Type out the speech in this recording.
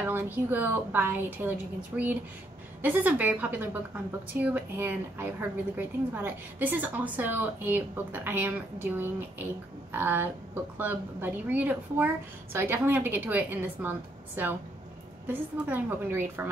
Evelyn Hugo by Taylor Jenkins Reid. This is a very popular book on BookTube, and I've heard really great things about it. This is also a book that I am doing a book club buddy read for, so I definitely have to get to it in this month. So this is the book that I'm hoping to read for